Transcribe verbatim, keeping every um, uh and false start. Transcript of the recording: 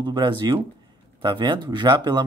Do Brasil, tá vendo? Já pela